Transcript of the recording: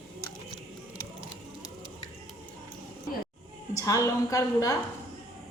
ঝাল লঙ্কার গুঁড়া।